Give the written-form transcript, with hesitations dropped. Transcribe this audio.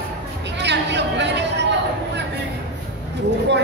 Iki aku yo golek. Dukun.